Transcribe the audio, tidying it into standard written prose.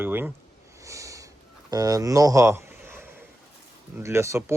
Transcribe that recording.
Гривень. Нога для сапог.